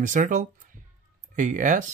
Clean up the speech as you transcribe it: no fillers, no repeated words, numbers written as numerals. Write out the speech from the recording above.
Circle, AS.